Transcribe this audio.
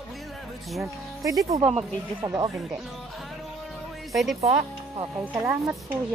Ayun. Pwede po ba mag-video sa loob? Hindi. Pwede po? Okay, salamat kuya.